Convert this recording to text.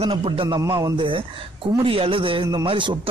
வேதனைப்பட்ட அந்த அம்மா வந்து குமுறி அழுது இந்த மாதிரி சொத்தை.